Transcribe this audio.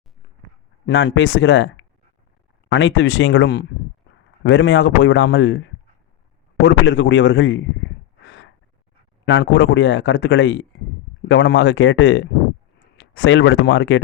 நான் பேசுகிற அனைத்து விஷயங்களும் வெறுமையாக போய்விடாமல் பொறுப்பில் இருக்கக்கூடியவர்கள் நான் கூறக்கூடிய கருத்துக்களை கவனமாக கேட்டு செயல்படுத்துமாறு கேட்டு.